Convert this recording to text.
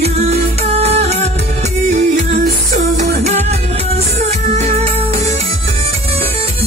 Yes, someone help us now.